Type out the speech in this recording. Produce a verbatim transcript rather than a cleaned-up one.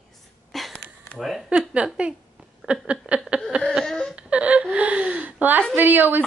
What? Nothing. The last video was